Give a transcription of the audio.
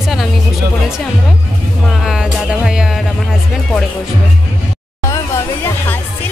আর আমি বসে পড়েছি, আমরা মা, দাদা ভাই আর আমার হাজব্যান্ড পরে বসবে। আমার বাবা যা হাসছিল।